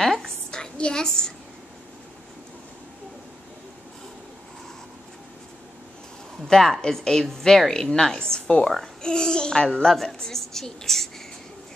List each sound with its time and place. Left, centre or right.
0.0 s a sound: centre
0.6 s a woman's voice: centre
6.4 s a woman's voice: centre